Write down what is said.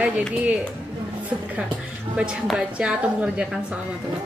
Jadi suka baca-baca atau mengerjakan soal matematika.